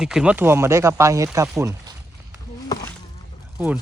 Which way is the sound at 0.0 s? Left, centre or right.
Centre.